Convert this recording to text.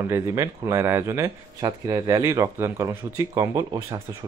Regiment খুলনার আয়োজনে সাতক্ষীরায় র্যালি, রক্তদান কর্মসূচি, কম্বল ও স্বাস্থ্য।